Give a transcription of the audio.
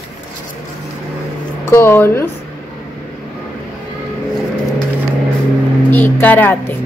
Golf y karate.